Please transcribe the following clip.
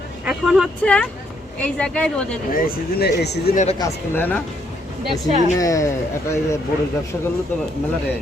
এখন হচ্ছে এই জায়গায় রোদে দিব। এই সিজনে একটা কাজ করলে হয় না, এই সিজনে একটা এই যে বড়ির ব্যবসা করলে তো মেলা।